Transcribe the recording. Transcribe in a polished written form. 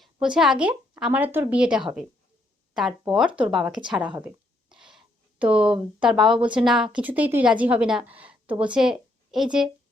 বলছে আগে আমার আর তোর বিয়েটা হবে, তারপর তোর বাবাকে ছাড়া হবে। তো তার বাবা বলছে না, কিছুতেই তুই রাজি হবে না। তো বলছে এই যে।